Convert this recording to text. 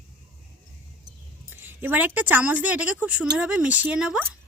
এবার একটা চামচ দিয়ে এটাকে খুব সুন্দরভাবে মিশিয়ে নেব।